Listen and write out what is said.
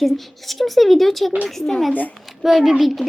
Hiç kimse video çekmek istemedi. Böyle bir bilgi.